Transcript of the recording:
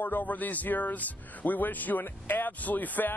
Over these years. We wish you an absolutely fabulous.